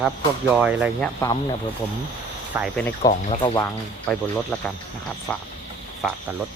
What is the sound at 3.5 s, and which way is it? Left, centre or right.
Speech, centre.